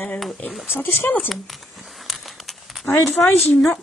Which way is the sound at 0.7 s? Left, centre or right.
Left.